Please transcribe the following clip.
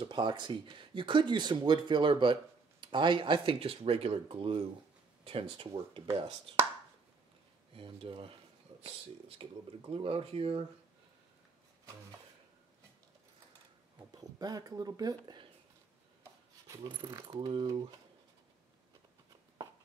Epoxy. You could use some wood filler, but I think just regular glue tends to work the best. And let's see, let's get a little bit of glue out here. And I'll pull back a little bit, put a little bit of glue.